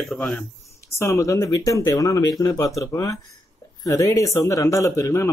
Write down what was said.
கேட்டிருப்பாங்க. ஸோ நமக்கு வந்து விட்டம் தேவைன்னா நம்ம ஏற்கனவே பார்த்துருப்போம், ரேடியஸை வந்து ரெண்டால பெருக்குனா.